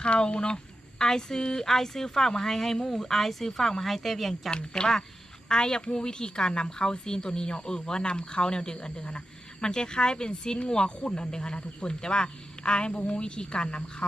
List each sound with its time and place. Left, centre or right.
0.0 s speech: left; by 4.5 s centre
4.5 s a woman's voice: left